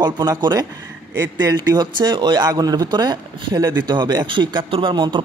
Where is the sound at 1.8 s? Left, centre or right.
Right.